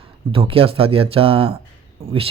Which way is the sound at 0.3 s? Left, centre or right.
Right.